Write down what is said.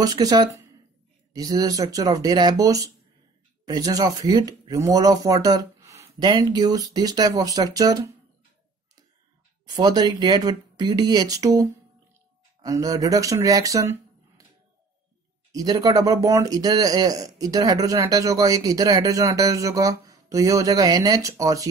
के साथ। This is the structure of D-ribose. Presence of heat, removal of water, then it gives this type of structure. Further it react with PdH2 and the reduction reaction. इधर का double bond, इधर hydrogen attach होगा, एक इधर hydrogen attach होगा, तो ये हो जाएगा NH और।